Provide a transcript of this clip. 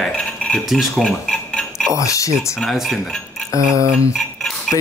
Je hebt 10 seconden. Oh shit. Een uitvinder.